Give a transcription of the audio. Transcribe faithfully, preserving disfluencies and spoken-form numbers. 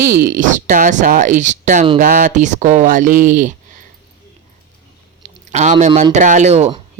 ఇష్ట ఇష్టంగా తీసుకోవాలి. ఆమె మంత్రాలు.